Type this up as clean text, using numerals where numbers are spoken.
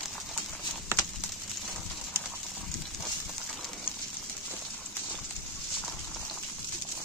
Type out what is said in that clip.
(no speech)